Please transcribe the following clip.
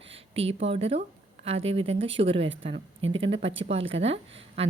Tea powder, అదేవిధంగా sugar వేస్తాను. ఎందుకంటే పచ్చి పాలు కదా.